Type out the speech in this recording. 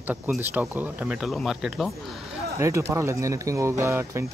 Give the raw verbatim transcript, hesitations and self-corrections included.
తక్కువ ఉంది స్టాక్ టమాటాలు మార్కెట్లో. రేట్లు పర్వాలేదు, నేను ఒక ట్వంటీ.